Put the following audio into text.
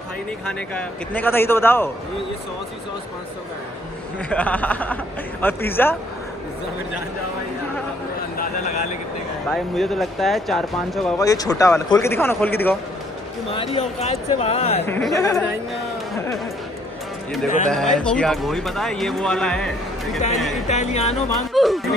भाई नहीं खाने का है। कितने का था ये तो बताओ। ये सॉस ही सॉस 500 का है। और पिज्जा? पिज्जा फिर जान जाओ भाई, आप अंदाजा लगा ले कितने का है। भाई मुझे तो लगता है 400-500 का होगा। ये छोटा वाला खोल के दिखाओ ना, खोल के दिखाओ। तुम्हारी औकात से बाहर। ये देखो भैंस की आँख। वही पता है ये वो वाला है, इटालियानो भांग।